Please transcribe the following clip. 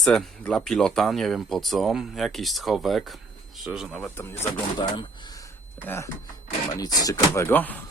Dla pilota, nie wiem po co. Jakiś schowek. Szczerze, nawet tam nie zaglądałem. Nie, nie ma nic ciekawego.